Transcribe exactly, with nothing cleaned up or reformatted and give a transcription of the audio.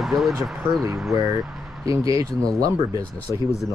Village of Perley, where he engaged in the lumber business. So he was in the